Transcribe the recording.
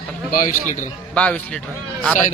22 litre. 22 litre आता.